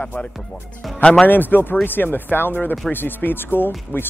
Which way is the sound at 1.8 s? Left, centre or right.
Left.